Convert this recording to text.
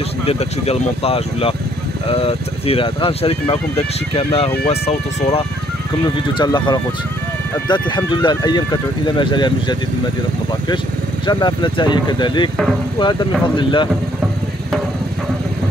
ندير داكشي ديال المونتاج ولا التأثيرات، غنشارك معكم داكشي كما هو صوت وصوره. كملوا الفيديو حتى الآخر اخوتي. بدات الحمد لله الأيام كتعود إلى مجالها من جديد من مدينة مراكش، جامعه فنة هي كذلك، وهذا من فضل الله.